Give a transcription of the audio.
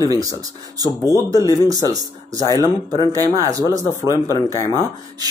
Living cells. So both the living cells, xylem parenchyma as well as the phloem parenchyma,